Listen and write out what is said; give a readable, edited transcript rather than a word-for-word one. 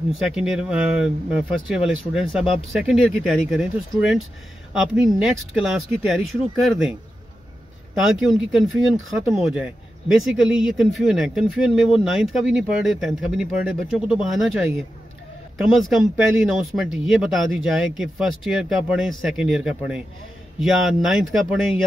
Second year, first year वाले students, अब आप सेकेंड ईयर की तैयारी करें, तो स्टूडेंट्स अपनी नेक्स्ट क्लास की तैयारी शुरू कर दें ताकि उनकी कन्फ्यूजन ख़त्म हो जाए। बेसिकली ये कन्फ्यूजन है, कन्फ्यूजन में वो नाइन्थ का भी नहीं पढ़ रहे, 10th का भी नहीं पढ़ रहे। बच्चों को तो बहाना चाहिए। कम अज़ कम पहली अनाउंसमेंट ये बता दी जाए कि फर्स्ट ईयर का पढ़ें, सेकेंड ईयर का पढ़ें, या नाइन्थ का पढ़ें या।